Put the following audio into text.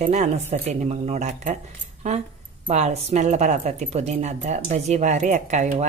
ಅನಿಸ್ತತಿ ನಿಮಗೆ ನೋಡಾಕ. ಹಾಂ, ಭಾಳ ಸ್ಮೆಲ್ ಬರತೈತಿ ಪುದೀನದ. ಬಜ್ಜಿ ಭಾರಿ ಅಕ್ಕಾವಿವ.